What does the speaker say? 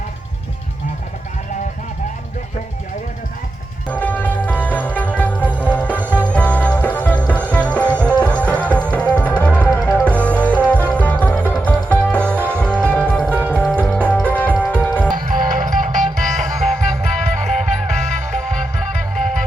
กรรมการเราถ้าพร้อมยกธงเขียวด้วยนะครับ